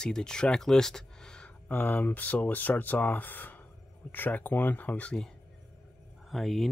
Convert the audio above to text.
See the track list. So it starts off with track 1, obviously Hyena.